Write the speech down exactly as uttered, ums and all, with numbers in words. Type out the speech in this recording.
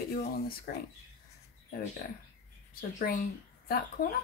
You all on the screen. There we go. So bring that corner.